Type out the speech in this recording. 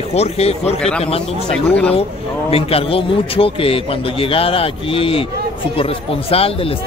Jorge, te mando un saludo. Me encargó mucho que cuando llegara aquí su corresponsal del